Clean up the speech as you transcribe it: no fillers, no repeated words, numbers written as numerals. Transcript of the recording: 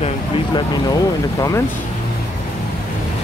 Then please let me know in the comments.